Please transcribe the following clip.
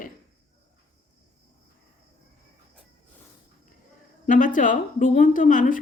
Number চ, ডুবন্ত মানুষ।